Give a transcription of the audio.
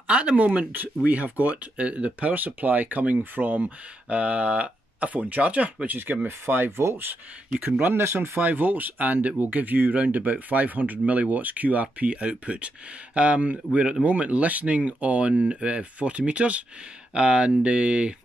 At the moment we have got the power supply coming from a phone charger, which is giving me 5 volts. You can run this on 5 volts and it will give you round about 500 milliwatts QRP output. We're at the moment listening on 40 meters, and